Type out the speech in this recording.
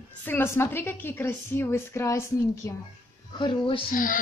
Сына, смотри, какие красивые, с красненьким. Хорошенькие.